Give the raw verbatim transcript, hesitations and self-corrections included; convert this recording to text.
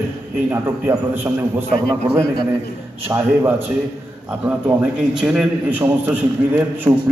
এই নাটকটি আপনাদের সামনে উপস্থাপনা করবেন। এখানে সাহেব আছে, আপনারা তো অনেকেই চেনেন এই সমস্ত শিল্পীদের। সুপ্রিয়।